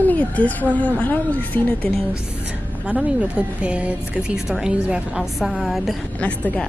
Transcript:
Let me get this for him. I don't really see nothing else. I don't even put the pads because he's starting to use the bathroom outside, and I still got